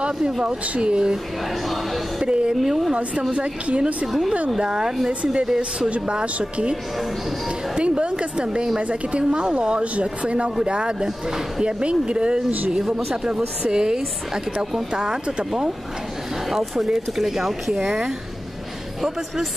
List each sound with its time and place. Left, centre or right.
0.0 s speech: right
2.6 s speech: centre
3.3 s speech: right
16.4 s speech: centre